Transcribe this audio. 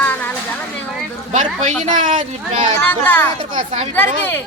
నాలుగు మేము మరి పోయినా దొరుకుతుందా స్వామి? ఇద్దరికి.